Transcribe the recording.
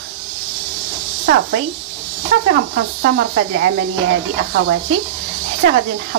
صافي غنبقى نستمر في هذه العملية هذه اخواتي حتى غادي.